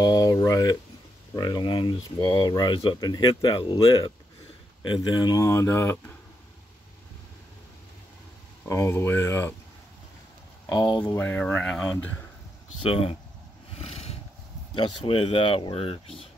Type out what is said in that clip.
Right along this wall, rise up and hit that lip, and then on up, all the way up, all the way around. So that's the way that works.